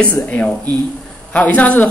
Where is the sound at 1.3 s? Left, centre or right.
Centre.